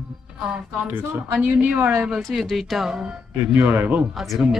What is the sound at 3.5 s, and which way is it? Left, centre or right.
Speech, right.